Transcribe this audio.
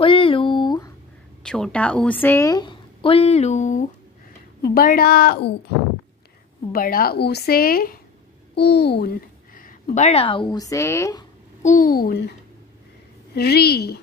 उल्लू। छोटा ऊ से उल्लू। बड़ा ऊ, बड़ा ऊ से ऊन, बड़ा ऊ से ऊन। री।